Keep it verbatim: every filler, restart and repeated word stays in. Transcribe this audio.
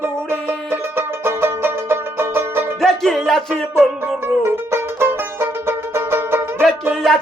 দূরি। দেখিয়াছি বন্ধুর রূপ, দেখিয়াছি।